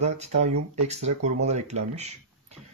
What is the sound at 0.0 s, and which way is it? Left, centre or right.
Speech, centre.